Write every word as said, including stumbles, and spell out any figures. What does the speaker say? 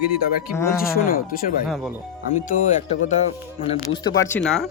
দিতে হবে। আর কি বলছি শোনো তুষার ভাই। হ্যাঁ বলো। আমি তো একটা কথা মানে বুঝতে পারছি না।